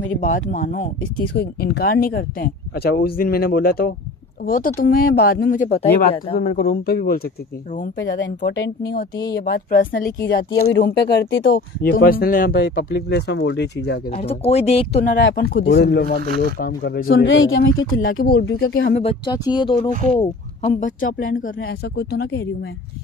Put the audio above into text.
मेरी बात मानो, इस चीज़ को इनकार नहीं करते हैं। अच्छा उस दिन मैंने बोला तो? वो तो तुम्हें बाद में मुझे पता ही दिया था। ये बात तो मेरे को रूम पे भी बोल सकती थी। रूम पे ज़्यादा इम्पोर्टेंट नहीं होती है ये बात, पर्सनली की जाती है। अभी रूम पे करती तो ये पर्सनल यहाँ पे पब्लिक प्लेस में बोल रही चीज आके। अरे तो कोई देख तो ना रहा है, अपन खुद ही पूरे लोग वहाँ पे लोग काम कर रहे हैं, सुन रहे हैं क्या? मैं क्या चिल्ला के बोल रही हूँ क्या कि हमें बच्चा चाहिए दोनों को, हम बच्चा प्लान कर रहे हैं, ऐसा कोई तो ना कह रही हूँ मैं।